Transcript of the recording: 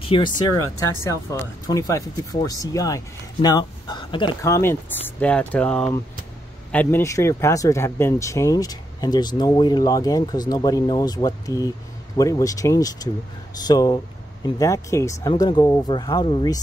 Kyocera TaxAlpha 2554 CI. Now, I got a comment that administrative passwords have been changed and there's no way to log in because nobody knows what it was changed to. So in that case, I'm going to go over how to reset.